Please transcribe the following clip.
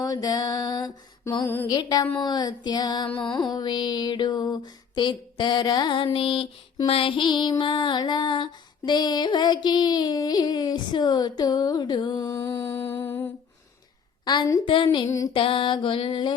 ముంగిట ముత్యము వీడు తిత్తరని మహిమల దేవకీ సుతుడు. అంతనింత గొల్లె.